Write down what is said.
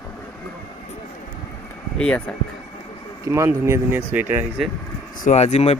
এইয়া চাওক, কিমান ধুনীয়া ধুনীয়া চুৱেটাৰ আহিছে। চ' আজি মই।